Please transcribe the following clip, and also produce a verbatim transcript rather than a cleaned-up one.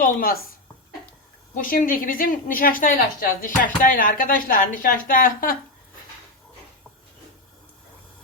Olmaz. Bu şimdiki bizim nişastayla açacağız. Nişastayla arkadaşlar, nişasta.